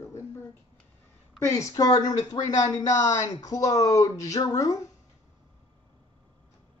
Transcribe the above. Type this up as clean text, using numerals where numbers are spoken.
Lindbergh. Base card number 399, Claude Giroux.